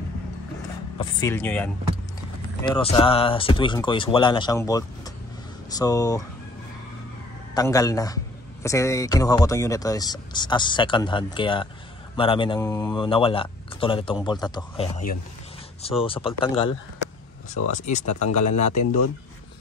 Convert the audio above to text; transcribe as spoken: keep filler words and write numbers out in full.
Ma-feel nyo yan. Pero sa situation ko is wala na siyang bolt. So tanggal na. Kasi kinuha ko tong unit as, as second hand, kaya marami nang nawala katulad itong bolt na to. Kaya yun. So sa pagtanggal, so as is, natanggalan natin doon.